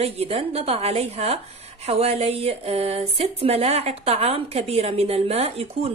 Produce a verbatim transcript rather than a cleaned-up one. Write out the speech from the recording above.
جيدا. نضع عليها حوالي ست ملاعق طعام كبيرة من الماء يكون.